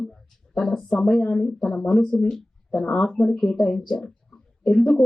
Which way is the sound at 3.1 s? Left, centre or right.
Centre.